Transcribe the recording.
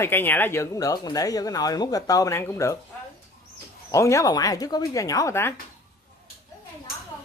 Thì cây nhà lá vườn cũng được, mình để vô cái nồi mình múc ra tô mình ăn cũng được. Ủa nhớ bà ngoại hồi trước có biết ra nhỏ mà ta.